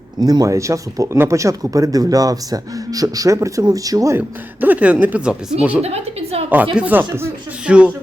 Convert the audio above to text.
Немає часу. На початку передивлявся. Що я при цьому відчуваю? Давайте я не під запис. можу. Ні, давайте під запис. Я А, під запис. хочу, щоб Всьо.